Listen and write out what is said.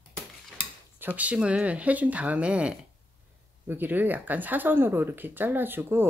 적심을 해준 다음에 여기를 약간 사선으로 이렇게 잘라주고.